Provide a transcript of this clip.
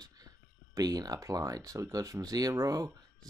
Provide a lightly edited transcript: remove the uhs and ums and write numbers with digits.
being applied. So it goes from 0,